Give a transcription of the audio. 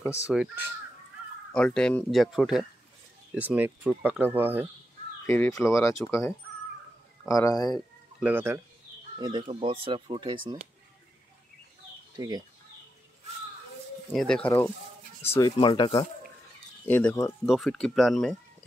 का sweet all time jackfruit है, इसमें एक फ्रूट पकड़ा हुआ है, फिर भी फ्लावर आ चुका है, आ रहा है लगातार। ये देखो बहुत सारा फ्रूट है इसमें, ठीक है। ये देखा रहो स्वीट माल्टा का, ये देखो 2 फीट की प्लान में।